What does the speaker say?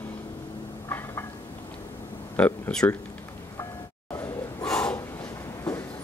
Oh, that's true.